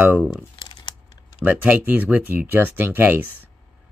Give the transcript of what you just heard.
But take these with you just in case.